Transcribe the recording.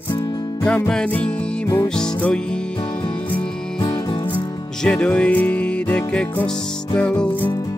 Kamenný muž stojí, že dojde ke kostelu.